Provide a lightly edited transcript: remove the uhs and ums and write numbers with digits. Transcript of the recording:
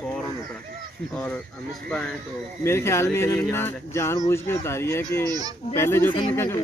फौरन उतारी। और मिसबा है तो मेरे ख्याल में इन्होंने ना जानबूझ के उतारी है कि पहले जो था ना।